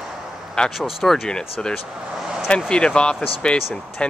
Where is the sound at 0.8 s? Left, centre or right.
Centre.